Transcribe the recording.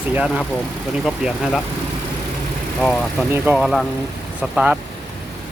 สียนะครับผม ตัวนี้ก็เปลี่ยนให้ละ ก็ตอนนี้ก็กำลังสตาร์ท